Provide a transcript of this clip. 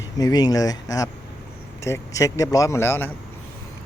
ไม่วิ่งเลยนะครับ เช็คเรียบร้อยหมดแล้วนะครับ